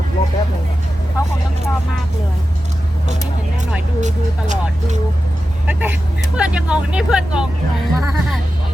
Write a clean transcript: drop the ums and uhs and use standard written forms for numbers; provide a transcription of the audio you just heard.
รอแป๊บนึง เขาคงต้องชอบมากเลย ไม่เห็นแน่หน่อยดูดูตลอดดูตั้งแต่เพื่อนยังงงนี่เพื่อนงง งงมาก